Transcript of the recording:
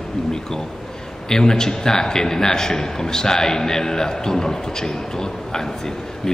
Unico. È una città che ne nasce, come sai, attorno all'Ottocento, anzi.